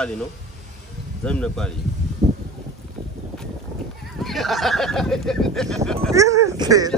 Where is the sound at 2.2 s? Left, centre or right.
Right.